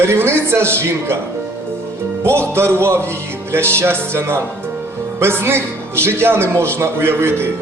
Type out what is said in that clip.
Чарівниця жінка. Бог дарував її для щастя нам. Без них життя не можна уявити.